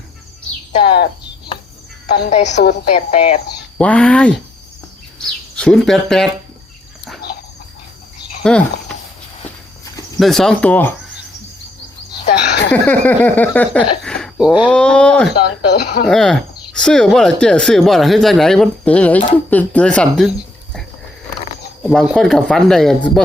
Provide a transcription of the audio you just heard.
จ้ะ ฝันได้ 088 ว้าย 088 เออ ได้สองตัว จ้ะ โอ้ย สองตัว เออ ซื้อบ่ล่ะเจ๊ ซื้อบ่ล่ะ คือจังไหน มันเป็นจังไหน เป็นจังซั่นที่ บางคนก็ฝันได้ บ่